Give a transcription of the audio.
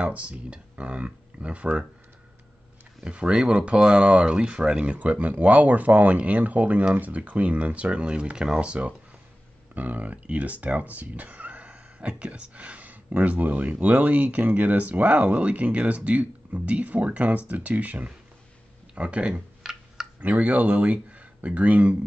Seed. If we're able to pull out all our leaf riding equipment while we're falling and holding on to the queen, then certainly we can also eat a stout seed, I guess. Where's Lily? Lily can get us, wow, Lily can get us D4 Constitution. Okay, here we go, Lily. The green